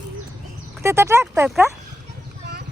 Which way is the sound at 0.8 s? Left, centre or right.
Centre.